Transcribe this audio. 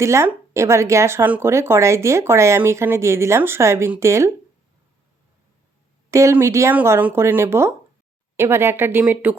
দিলাম। এবার gas on করে কড়াই আমি এখানে দিয়ে দিলাম সয়াবিন তেল। তেল মিডিয়াম গরম করে নেব। এবারে একটা ডিমের টুকরো।